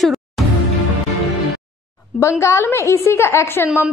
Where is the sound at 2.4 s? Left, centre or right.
Left.